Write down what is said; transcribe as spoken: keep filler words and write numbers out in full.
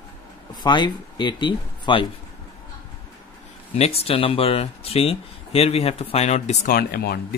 five eighty-five. Next, uh, number three, here we have to find out discount amount.